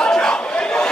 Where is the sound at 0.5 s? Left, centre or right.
Left.